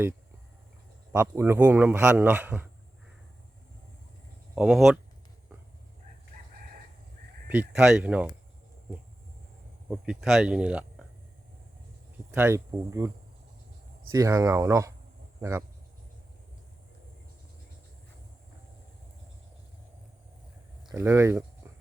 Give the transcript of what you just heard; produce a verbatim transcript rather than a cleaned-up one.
ปรับอุณหภูมิน้ำพันเนาะ ออกมาหด พริกไทยพี่น้อง นี่ หดพริกไทยอยู่นี่ล่ะ พริกไทยปลูกอยู่ สี่หาเงาเนาะ นะครับ ก็เลย